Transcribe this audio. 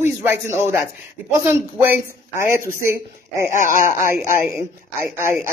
Who is writing all that? The person went ahead to say, I.